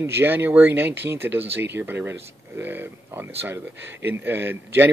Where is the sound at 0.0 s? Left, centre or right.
Right.